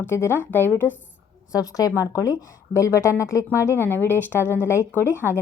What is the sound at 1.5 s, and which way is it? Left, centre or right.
A woman's voice, left.